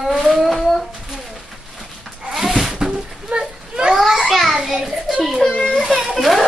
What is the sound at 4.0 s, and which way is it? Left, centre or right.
Children playing, centre.